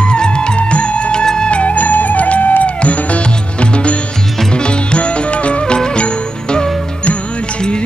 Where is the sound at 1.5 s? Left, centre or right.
Left.